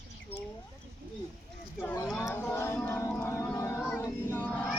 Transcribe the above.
2, 3। Jana Gana.